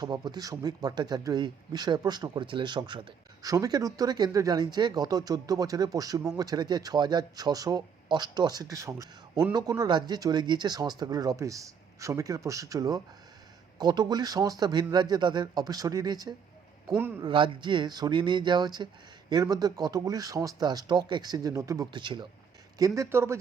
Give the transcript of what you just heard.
সভাপতি শমীক ভট্টাচার্য এই বিষয়ে প্রশ্ন করেছিলেন সংসদে। শমীকের উত্তরে কেন্দ্র জানিয়েছে, গত 14 বছরে পশ্চিমবঙ্গ ছেড়েছে 6688টি সংস্থা, অন্য কোনো রাজ্যে চলে গিয়েছে সংস্থাগুলির অফিস। শমীকের প্রশ্ন ছিল, কতগুলি সংস্থা ভিন রাজ্যে তাদের অফিস সরিয়ে নিয়েছে, কোন রাজ্যে সরিয়ে নিয়ে যাওয়া হয়েছে, এর মধ্যে কতগুলি সংস্থা স্টক এক্সচেঞ্জে নথিভুক্ত ছিল। কেন্দ্রের তরফে।